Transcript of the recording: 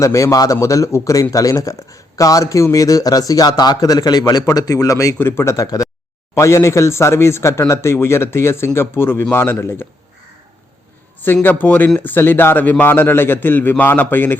மே மாதம் முதல் உக்ரைன் தலைநகர் கார்கிவ் மீது ரஷ்யா தாக்குதல்களை வலுப்படுத்தியுள்ளமை குறிப்பிடத்தக்கது. பயணிகள் சர்வீஸ் கட்டணத்தை உயர்த்திய சிங்கப்பூர் விமான நிலையம். சிங்கப்பூரின் செலிடார் விமான நிலையத்தில் விமான பயணிகள்